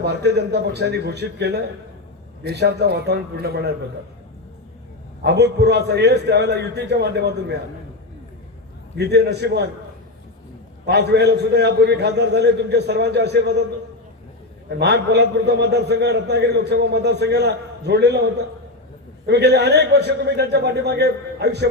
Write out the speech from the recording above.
भारतीय जनता पक्षाने घोषित केलं, देशातलं वातावरण पूर्णपणे बदललं. अभूतपूर्व असं यश त्यावेळेला युतीच्या माध्यमातून मिळालं. गीते नशीबवान, पाच वेळेला सुद्धा यापूर्वी खासदार झाले तुमच्या सर्वांच्या आशीर्वादातून. आणि महाड पोलादपूरचा मतदारसंघ रत्नागिरी लोकसभा मतदारसंघाला जोडलेला होता. तुम्ही गेले अनेक वर्ष तुम्ही त्यांच्या पाठीमागे आयुष्य.